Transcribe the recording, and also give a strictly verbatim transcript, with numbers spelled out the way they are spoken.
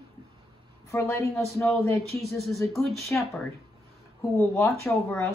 For letting us know that Jesus is a good shepherd who will watch over us.